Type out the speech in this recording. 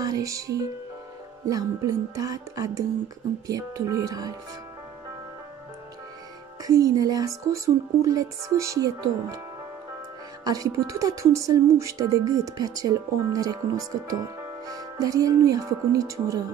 Și l-a împlântat adânc în pieptul lui Ralph. Câinele a scos un urlet sfâșietor. Ar fi putut atunci să-l muște de gât pe acel om nerecunoscător, dar el nu i-a făcut niciun rău.